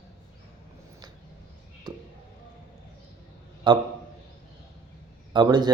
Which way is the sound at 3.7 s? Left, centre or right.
Centre.